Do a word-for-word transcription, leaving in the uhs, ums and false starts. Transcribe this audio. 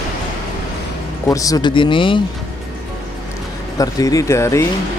Kursi sudut ini terdiri dari